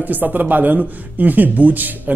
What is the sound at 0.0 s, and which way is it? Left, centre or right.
Speech, right.